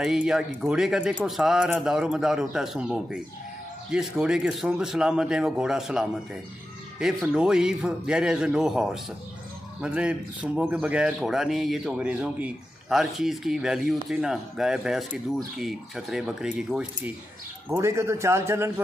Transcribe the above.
या घोड़े का देखो सारा दारोमदार होता है सुम्बों पे। जिस घोड़े के सुम्ब सलामत हैं वो घोड़ा सलामत है। If no hoof there is no horse, मतलब सुम्बों के बगैर घोड़ा नहीं है। ये तो अंग्रेज़ों की हर चीज़ की वैल्यू थी ना, गाय भैंस की दूध की, छतरे बकरे की गोश्त की। घोड़े का तो चाल चलन पर।